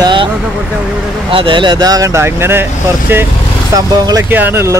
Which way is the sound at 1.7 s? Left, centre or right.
Right.